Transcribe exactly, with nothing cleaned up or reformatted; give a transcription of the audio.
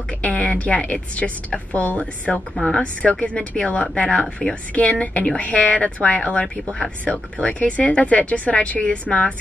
And yeah, it's just a full silk mask. Silk is meant to be a lot better for your skin and your hair. That's why a lot of people have silk pillowcases. That's it. Just thought I'd show you this mask.